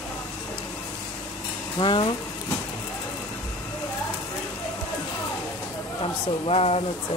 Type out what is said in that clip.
Huh? I'm so wild.